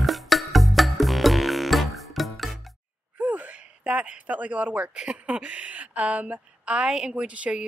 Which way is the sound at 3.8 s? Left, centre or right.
Right.